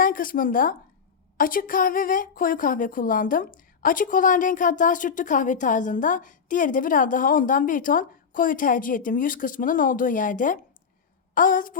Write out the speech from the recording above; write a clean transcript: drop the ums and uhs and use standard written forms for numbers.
Kısmında açık kahve ve koyu kahve kullandım. Açık olan renk hatta sütlü kahve tarzında. Diğeri de biraz daha ondan bir ton koyu tercih ettim yüz kısmının olduğu yerde. Ağız,